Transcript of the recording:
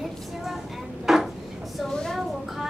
Syrup and the soda will cause.